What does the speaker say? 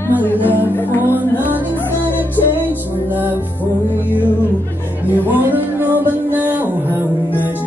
My love for nothing's gonna change my love for you. You wanna know but now how much.